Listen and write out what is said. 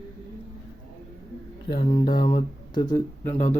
രണ്ടാമത്തെ.